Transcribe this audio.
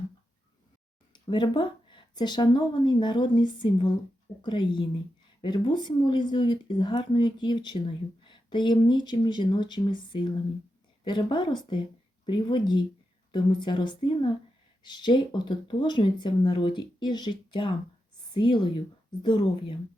Верба – це шанований народний символ України. Вербу символізують із гарною дівчиною, таємничими жіночими силами. Верба росте при воді, тому ця рослина ще й ототожнюється в народі із життям, силою, здоров'ям.